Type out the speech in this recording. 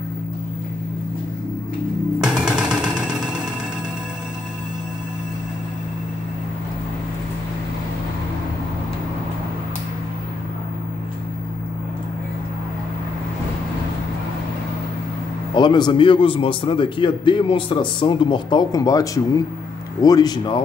Olá meus amigos, mostrando aqui a demonstração do Mortal Kombat 1 original.